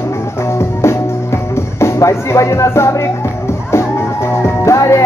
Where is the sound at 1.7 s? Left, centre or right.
Left.